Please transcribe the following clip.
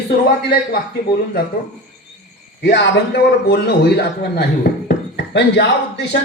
सुरुवातीला एक वाक्य बोलून जातो, या अभंगावर बोलणं होईल अथवा नाही होईल, पण ज्या उद्देशाने.